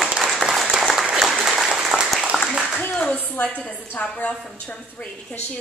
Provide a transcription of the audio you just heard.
Michaela was selected as the top rail from term 3 because she